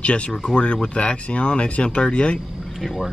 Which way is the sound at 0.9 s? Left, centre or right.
Left.